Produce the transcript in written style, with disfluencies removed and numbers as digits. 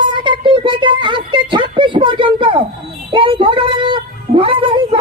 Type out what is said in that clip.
71 থেকে আজকে 26 পর্যন্ত এই ঘটনা ধারাবাহিক।